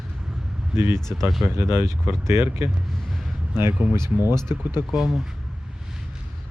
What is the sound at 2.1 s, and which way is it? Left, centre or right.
Speech, right.